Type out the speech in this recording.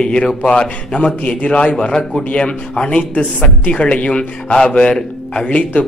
இருப்பார். நமக்கு எதிராய் வரக்கூடிய அனைத்து சக்திகளையும் அவர் அழித்து.